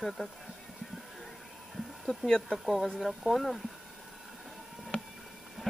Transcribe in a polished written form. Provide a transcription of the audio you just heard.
Так. Тут нет такого с драконом.